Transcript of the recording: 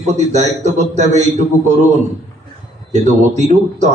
প্রতি দায়িত্ব করতে হবে, এইটুকু করুন, কিন্তু অতিরিক্ত।